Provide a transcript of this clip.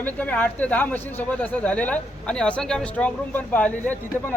कमीत कमी 8 ते 10 मशीनसोबत असं झालेलं आहे आणि असंख्य आम्ही स्ट्रॉंग रूम पण पाहिलेली आहे, तिथे पण.